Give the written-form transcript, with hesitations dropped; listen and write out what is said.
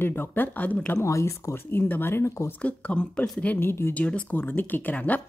Doctor, அது மட்டும் இல்லாமல் ஆயுஷ் கோர்ஸ், இந்த மாதிரியான கோர்ஸ்க்கு கம்பல்சரியாக நீட் யூஜியோட ஸ்கோர் வந்து கேட்குறாங்க.